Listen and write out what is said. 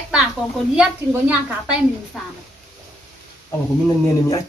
Ɓaa kon ko yaltingo ñaaka pay min mi faama. Awa ko minen nene mi.